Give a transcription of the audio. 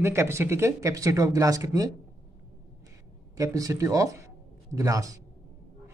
Capacity के, capacity of गिलास कितनी है, कैपेसिटी ऑफ गिलास।